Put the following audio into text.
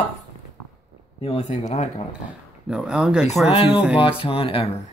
The only thing that I got at BotCon. No, Alan got quite a few things. BotCon ever.